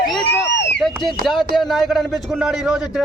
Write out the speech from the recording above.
సీట్లు తెచ్చి జాతీయ నాయకుడు అనిపించుకున్నాడు ఈ రోజు.